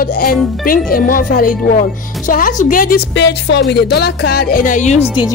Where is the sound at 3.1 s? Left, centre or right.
Left.